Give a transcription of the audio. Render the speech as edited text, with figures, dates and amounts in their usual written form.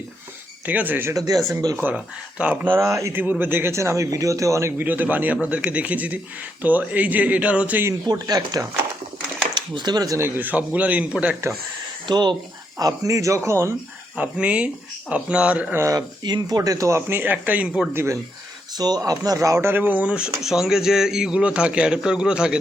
ঠিক আছে, সেটা দিয়ে অ্যাসেম্বল করা। তো আপনারা ইতিপূর্বে দেখেছেন, আমি ভিডিওতে অনেক ভিডিওতে বানিয়ে আপনাদেরকে দেখিয়েছি। তো এই যে এটার হচ্ছে ইনপুট একটা, বুঝতে পেরেছেন, এই সবগুলোর ইনপুট একটা। তো আপনি যখন আপনার ইনপুটে, তো আপনি একটা ইনপুট দিবেন। সো আপনার রাউটার এবং অনু সঙ্গে যে ইগুলো থাকে, অ্যাডাপ্টারগুলো থাকে।